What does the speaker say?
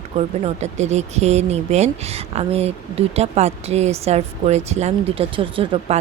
করবেন ওটাতে রেখে নেবেন। আমি দুইটা পাত্রে সার্ভ করেছিলাম, দুইটা ছোট ছোট।